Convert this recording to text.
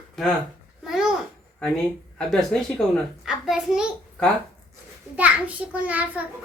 म्हणून. आणि अभ्यास नाही शिकवणार? अभ्यास नाही. का? डान्स शिकवणार फक्त.